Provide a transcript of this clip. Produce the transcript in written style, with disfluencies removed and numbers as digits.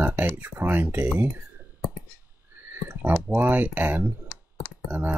H prime D, our yn, and our